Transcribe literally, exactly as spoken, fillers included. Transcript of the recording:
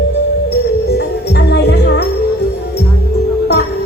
อะอะไรนะคะ ปะ